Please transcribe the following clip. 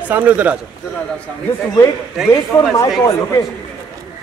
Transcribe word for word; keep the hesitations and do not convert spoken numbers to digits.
सामने उधर आ जाओ। Just wait, wait for my call, okay?